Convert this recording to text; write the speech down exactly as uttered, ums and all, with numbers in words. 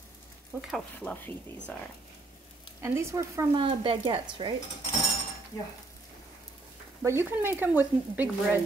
Look how fluffy these are. And these were from uh, baguettes, right? Yeah. But you can make them with big bread.